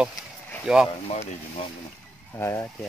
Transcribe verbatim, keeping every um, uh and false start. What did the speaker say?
Vô không? Rồi mới đi giùm hôm. Rồi.